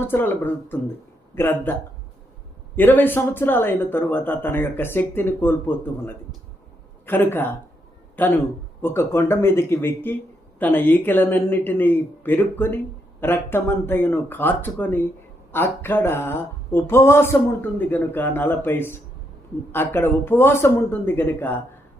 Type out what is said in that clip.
సంవత్సరాలు బ్రతుకుతుంది గ్రద్ద. 20 సంవత్సరాలైన తరువాత తన యొక్క శక్తిని కోల్పోతూ ఉన్నది. కనుక తను ఒక కొండ మీదకి వెక్కి తన ఈకలనన్నిటినీ పెరుక్కొని రక్తమంతయును కార్చుకొని అక్కడ ఉపవాసం ఉంటుంది కనుక 40 అక్కడ ఉపవాసం ఉంటుంది కనుక.